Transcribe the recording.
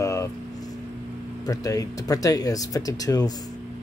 Birthday. The birthday is 52.